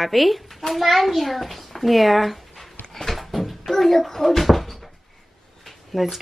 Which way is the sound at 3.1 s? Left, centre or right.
Centre.